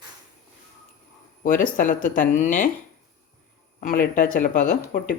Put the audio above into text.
ഒരു സ്ഥലത്ത് തന്നെ നമ്മളിട്ടാൽ ചിലപ്പോൾ അത് പൊട്ടി.